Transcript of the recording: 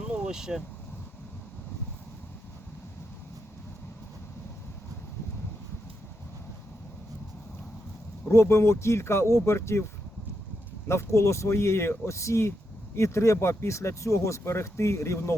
Становище. Робимо кілька обертів навколо своєї осі, і треба після цього зберегти рівновагу.